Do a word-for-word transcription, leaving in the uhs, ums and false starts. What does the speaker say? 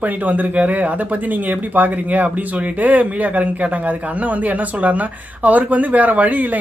பண்ணிட்டு வந்திருக்காரு, அதை பற்றி நீங்கள் எப்படி பார்க்குறீங்க அப்படின்னு சொல்லிட்டு மீடியாக்காரங்க கேட்டாங்க. அதுக்கு அண்ணன் வந்து என்ன சொல்றாருன்னா, அவருக்கு வந்து வேற வழி இல்லை.